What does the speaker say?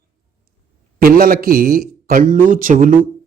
పిల్లలకి కళ్ళు, చెవులు.